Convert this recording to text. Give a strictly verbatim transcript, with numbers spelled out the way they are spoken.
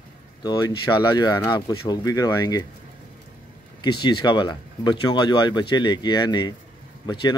तो इंशाल्लाह जो है ना आपको शौक भी करवाएंगे। किस चीज़ का भला? बच्चों का, जो आज बच्चे लेके आए नए बच्चे ना।